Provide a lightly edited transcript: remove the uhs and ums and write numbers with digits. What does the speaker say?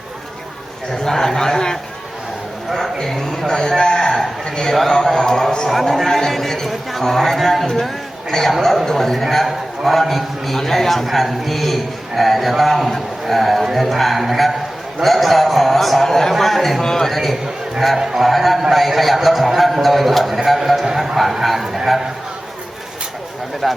จะสถานนะครับ รถเก๋งโตโยต้าทะเบียนกข2651อุตรดิตถ์ขอให้ท่านขยับรถด่วนเลยนะครับ เพราะว่ามีแขกสำคัญที่จะต้อง เดินทางนะครับ รถกข2651อุตรดิตถ์นะครับ ขอให้ท่านไปขยับรถของท่านโดยด่วนนะครับรถของท่านขวางทางอยู่นะครับ ไม่ได้